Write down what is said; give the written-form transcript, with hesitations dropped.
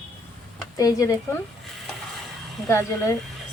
তো এই যে দেখুন গাজলের।